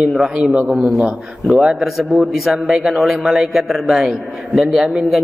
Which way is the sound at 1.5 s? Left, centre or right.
Centre.